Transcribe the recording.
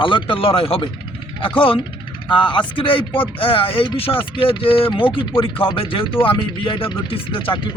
ভালো একটা লড়াই হবে। এখন আজকের এই বিষয় আজকে যে মৌখিক পরীক্ষা হবে, যেহেতু আমি বিআইডব্লিউটিসিতে চাকরি।